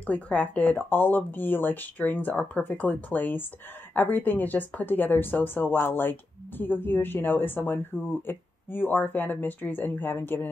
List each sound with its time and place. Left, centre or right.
0.0 s speech: centre
0.7 s speech: left